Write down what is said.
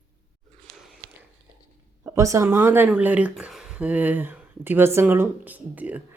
അപ്പോൾ സമാധാനമുള്ളൊരു ദിവസങ്ങളും.